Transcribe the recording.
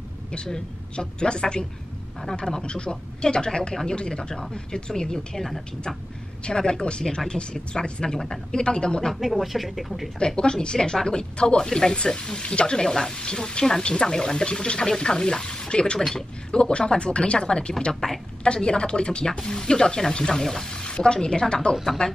也是主要是杀菌啊，让它的毛孔收缩。现在角质还 OK 啊，你有自己的角质啊，就说明你有天然的屏障。千万不要跟我洗脸刷，一天洗刷个几次，那你就完蛋了。因为当你的那个我确实得控制一下。对，我告诉你，洗脸刷如果超过一个礼拜一次，你角质没有了，皮肤天然屏障没有了，你的皮肤就是它没有抵抗能力了，所以会出问题。如果果霜换肤，可能一下子换的皮肤比较白，但是你也让它脱了一层皮啊，又叫天然屏障没有了。我告诉你，脸上长痘、长斑。